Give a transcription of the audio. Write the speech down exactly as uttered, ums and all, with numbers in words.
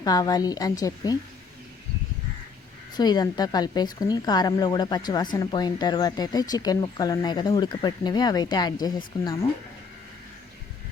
కావాలి అని చెప్పి. సో ఇదంతా కలిపేసుకుని కారంలో కూడా పచ్చివాసన పోయిన తర్వాత అయితే చికెన్ ముక్కలు ఉన్నాయి కదా ఉడకపెట్టినవి, అవి అయితే యాడ్ చేసేసుకుందాము.